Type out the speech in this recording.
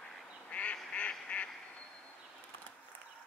(no speech)